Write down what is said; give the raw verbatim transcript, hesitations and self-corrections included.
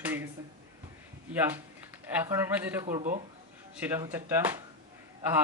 হয়ে গেছে। ইয়া, এখন আমরা যেটা করব সেটা হচ্ছে একটা।